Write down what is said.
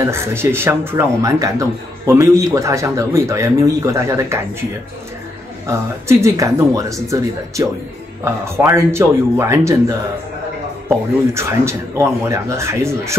的和谐相处让我蛮感动。我没有异国他乡的味道，也没有异国他乡的感觉。最最感动我的是这里的教育，华人教育完整的保留与传承，让我两个孩子受。